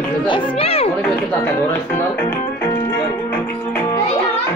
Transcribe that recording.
Esmer. Onu götür zaten, orasını al.